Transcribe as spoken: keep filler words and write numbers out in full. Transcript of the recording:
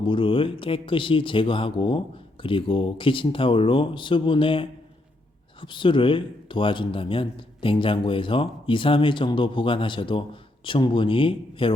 물을 깨끗이 제거하고 그리고 키친타올로 수분의 흡수를 도와준다면 냉장고에서 이, 삼 일 정도 보관하셔도 충분히 회로